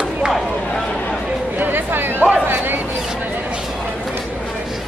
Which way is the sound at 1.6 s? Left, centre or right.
Right.